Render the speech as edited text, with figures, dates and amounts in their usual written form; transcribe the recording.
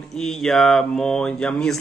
I ja mislim.